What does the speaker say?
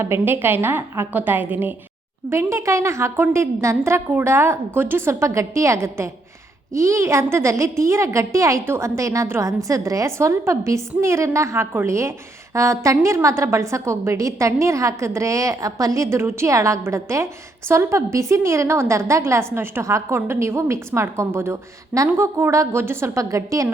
ಬೆಂಡೆಕಾಯಿನ ಹಾಕ್ಕೋತಾ ಇದ್ದೀನಿ. ಬೆಂಡೆಕಾಯಿನ ಹಾಕ್ಕೊಂಡಿದ್ದ ನಂತರ ಕೂಡ ಗೊಜ್ಜು ಸ್ವಲ್ಪ ಗಟ್ಟಿಯಾಗುತ್ತೆ. ಈ ಹಂತದಲ್ಲಿ ತೀರಾ ಗಟ್ಟಿ ಆಯಿತು ಅಂತ ಏನಾದರೂ ಅನಿಸಿದ್ರೆ ಸ್ವಲ್ಪ ಬಿಸಿನೀರನ್ನು ಹಾಕ್ಕೊಳ್ಳಿ. ತಣ್ಣೀರು ಮಾತ್ರ ಬಳ್ಸೋಕೆ ಹೋಗಬೇಡಿ. ತಣ್ಣೀರು ಹಾಕಿದ್ರೆ ಪಲ್ಯದ ರುಚಿ ಹಾಳಾಗ್ಬಿಡುತ್ತೆ. ಸ್ವಲ್ಪ ಬಿಸಿ ನೀರನ್ನು ಒಂದು ಅರ್ಧ ಗ್ಲಾಸ್ನಷ್ಟು ಹಾಕ್ಕೊಂಡು ನೀವು ಮಿಕ್ಸ್ ಮಾಡ್ಕೊಬೋದು. ನನಗೂ ಕೂಡ ಗೊಜ್ಜು ಸ್ವಲ್ಪ ಗಟ್ಟಿ.